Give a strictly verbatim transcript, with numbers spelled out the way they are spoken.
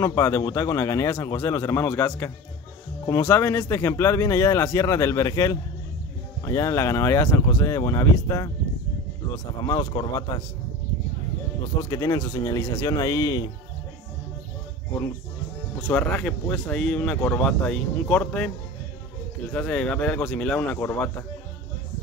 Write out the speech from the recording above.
Para debutar con la ganadería San José de los hermanos Gasca. Como saben, este ejemplar viene allá de la Sierra del Vergel, allá en la ganadería San José de Buenavista, los afamados corbatas. Los toros que tienen su señalización ahí, por, por su herraje, pues ahí una corbata ahí, un corte que les hace ver algo similar a una corbata.